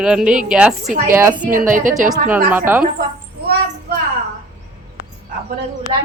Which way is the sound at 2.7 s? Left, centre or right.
Centre.